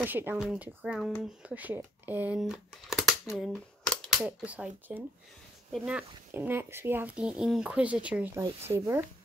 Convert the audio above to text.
Push it down into ground, push it in, and then click the sides in. Then next we have the Inquisitor's lightsaber.